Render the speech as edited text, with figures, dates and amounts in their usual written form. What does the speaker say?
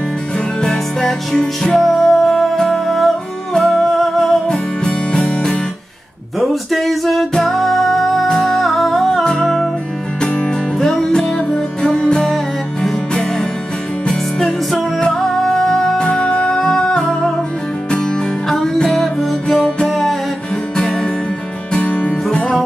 the less that you show. Those days are gone, they'll never come back again. It's been so long, I'll never go back again. Though I